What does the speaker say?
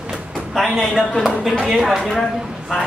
Tay này đập cho bên kia gọi như là phải.